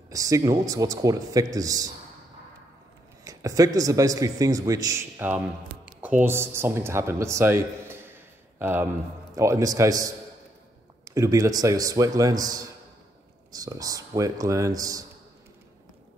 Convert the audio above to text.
A signal to what's called effectors. Effectors are basically things which cause something to happen. Let's say, in this case, it'll be, let's say, your sweat glands. So sweat glands.